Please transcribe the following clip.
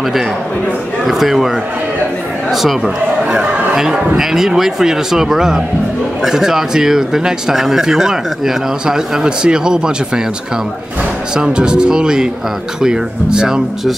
A day if they were sober. Yeah. And he'd wait for you to sober up to talk to you the next time if you weren't, you know. So I would see a whole bunch of fans come, some just totally clear, and some just.